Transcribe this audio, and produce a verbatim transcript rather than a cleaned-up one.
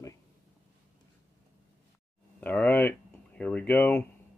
All right, here we go.